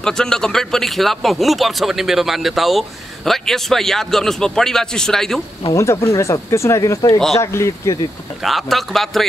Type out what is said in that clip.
प्रचण्ड comrade पनि खिलाफमा हुनुपर्छ भन्ने मेरो मान्यता हो। र यसमा याद गर्नुहोस्, म पढिवाची सुनाइदिउँ। हुन्छ पूर्ण सर, त्यो सुनाइदिनुहोस् त एक्ज्याक्टली के थियो। घातक मात्रै।